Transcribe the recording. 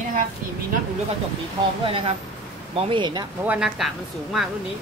นะครับนี่มีน็อตอุดรูกระจกสีทองด้วยนะครับ มองไม่เห็นนะเพราะว่าหน้ากากมันสูงมากรุ่นนี้